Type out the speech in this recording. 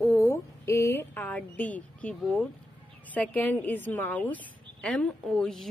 Keyboard. Second is mouse, MOUSE.